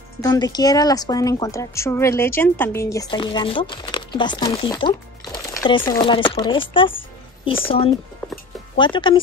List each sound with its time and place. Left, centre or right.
0.2 s a woman's voice: centre
8.7 s a woman's voice: centre